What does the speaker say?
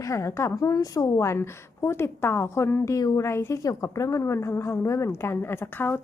หากับหุ้นส่วน ผู้ติดต่อคนดีลอะไรที่เกี่ยวกับเรื่องเงินเงินทองทองด้วยเหมือนกัน อาจจะเข้า